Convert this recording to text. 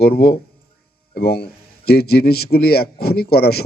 করব এবং যে জিনিসগুলি এক্ষুনি করা।